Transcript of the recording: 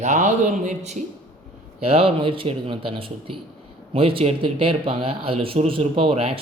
ஏதாவது ஒரு முயற்சி எடுக்கணும். தன்னை சுற்றி முயற்சி எடுத்துக்கிட்டே இருப்பாங்க. அதில் சுறுசுறுப்பாக ஒரு ஆக்ஷன்.